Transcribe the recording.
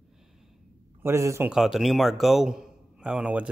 What is this one called? The Numark Go? I don't know what